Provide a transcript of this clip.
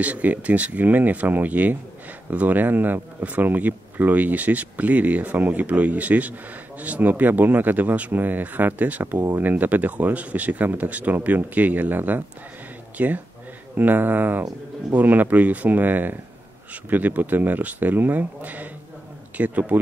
Την συγκεκριμένη εφαρμογή, δωρεάν εφαρμογή πλοήγησης, πλήρη εφαρμογή πλοήγησης, στην οποία μπορούμε να κατεβάσουμε χάρτες από 95 χώρες, φυσικά μεταξύ των οποίων και η Ελλάδα, και να μπορούμε να πλοηγηθούμε σε οποιοδήποτε μέρος θέλουμε. Και το πολύ